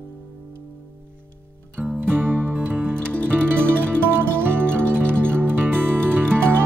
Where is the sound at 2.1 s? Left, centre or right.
Right.